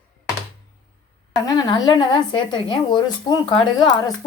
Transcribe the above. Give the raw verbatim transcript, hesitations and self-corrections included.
நான் நல்லெண்ணெய் தான் சேர்த்துருக்கேன். ஒரு ஸ்பூன் கடுகு, அரை ஸ்பூன்.